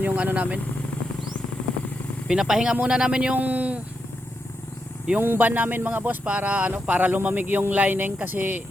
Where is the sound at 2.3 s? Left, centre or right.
Centre.